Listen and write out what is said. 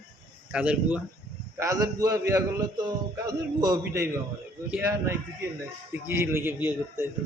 কাজের বুয়া? কাজের বুয়া বিয়া করলে তো কাজের বুয়া পিটাইবে আমার। নাই তুই কি নাই। তুই কি লেগে বিয়ে করতে?